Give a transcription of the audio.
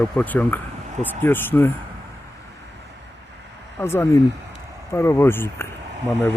Pociąg pospieszny, a za nim parowozik manewru.